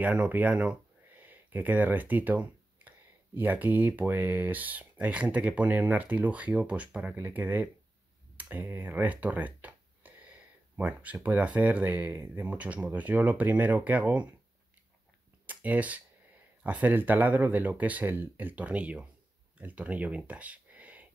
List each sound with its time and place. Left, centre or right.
0.0 s speech: right
8.4 s a sound: right
11.2 s speech: right
15.4 s speech: right